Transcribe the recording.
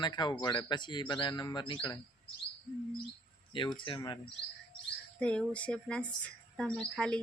નખાવવું પડે, પછી એ બધા નંબર નીકળે. એવું છે અમારે. તો એવું છે ફ્રેન્ડ્સ, તમે ખાલી.